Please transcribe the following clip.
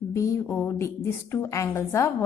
These two angles are